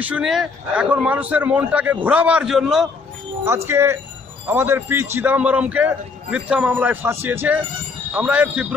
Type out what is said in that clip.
Issue নিয়ে এখন মানুষের মনটাকে ঘোরাবার জন্য আজকে আমাদের পি চিদাম্বরমকে মিথ্যা মামলায় ফাঁসিয়েছে। আমরা এর তীব্র